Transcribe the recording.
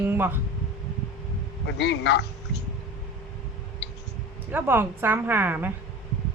งบ่ เพิ่นยิงเนาะ แล้วบอก35ไหม